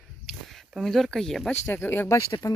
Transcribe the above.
Помідорка є. Бачите, як бачите, помідорка.